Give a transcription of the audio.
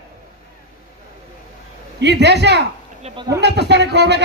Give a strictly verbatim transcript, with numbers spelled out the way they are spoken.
ಈ ದೇಶ ಉನ್ನತ ಸ್ಥಾನಕ್ಕೆ ಹೋಗ್ಬೇಕು.